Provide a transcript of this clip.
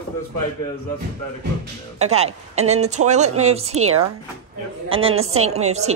This pipe is, that's what that equipment is. Okay, and then the toilet moves here, and then the sink moves here.